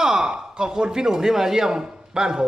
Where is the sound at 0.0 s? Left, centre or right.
Centre.